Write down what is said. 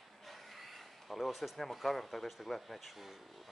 Ali ovo sve snimamo kamerom, tako da ćete gledat meč.